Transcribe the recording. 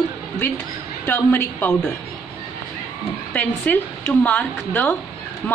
With turmeric powder. Pencil to mark the